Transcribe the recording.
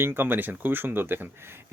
Pink combination খুবই সুন্দর দেখেন।